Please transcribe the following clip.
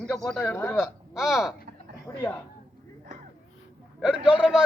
இங்க போட்டா எடுத்துக்குவ. அப்படியா? எடுத்து சொல்றேன்.